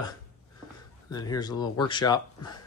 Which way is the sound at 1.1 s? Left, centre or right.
Centre.